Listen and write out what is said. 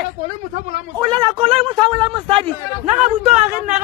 O lela koloi motho a bola mosadi. Nna ga buto wa ge nna.